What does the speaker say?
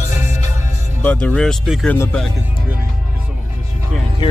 But the rear speaker in the back is really, it's almost just you can't hear.